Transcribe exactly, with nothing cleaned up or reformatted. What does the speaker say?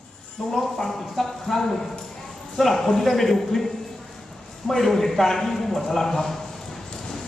น้องๆฟังอีกสักครั้งหนึ่ง สำหรับคนที่ได้ไปดูคลิป ไม่ดูเหตุการณ์ที่ผู้หมวดสลันทำ